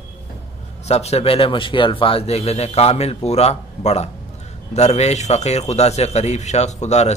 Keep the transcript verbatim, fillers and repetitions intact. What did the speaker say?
सबसे पहले मुश्किल अल्फाज देख लेते हैं। कामिल पूरा बड़ा, दरवेश फ़कीर खुदा से करीब शख्स, खुदा।